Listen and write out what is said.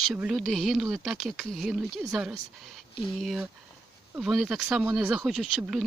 Щоб люди гинули так, як гинуть зараз. І вони так само не захочуть, щоб люди.